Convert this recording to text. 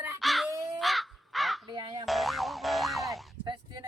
રાખડી અહીંયા મળે હો ભાઈ, સસ્તી.